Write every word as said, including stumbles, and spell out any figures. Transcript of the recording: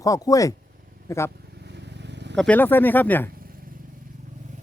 คอกคุ้ย นะครับ ก็เป็นลักษณะนี้ครับเนี่ย